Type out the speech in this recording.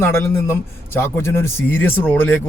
നടനിൽ നിന്നും ചാക്കോച്ചൻ ഒരു സീരിയസ് റോളിലേക്ക്.